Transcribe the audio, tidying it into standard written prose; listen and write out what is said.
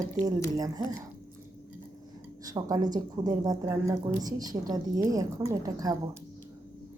তেল দিলাম। হ্যাঁ, সকালে যে খুদের ভাত রান্না করেছি সেটা দিয়েই এখন এটা খাবো।